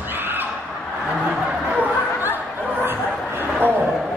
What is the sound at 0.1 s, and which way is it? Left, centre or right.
Squawk, right.